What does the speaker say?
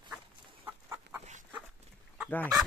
Dai.